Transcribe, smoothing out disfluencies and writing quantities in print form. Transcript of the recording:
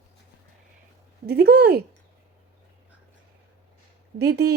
দিদি কই? দিদি।